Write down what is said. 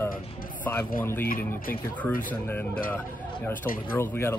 5-1 lead and you think you're cruising, and I just told the girls we got to